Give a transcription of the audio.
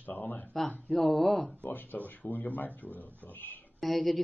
Staan, hè. Wat? Ja. Dat was schoongemaakt, hoor. Dat was... Hij die.